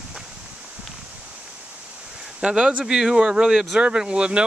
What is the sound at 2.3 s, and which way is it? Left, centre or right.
Speech, right.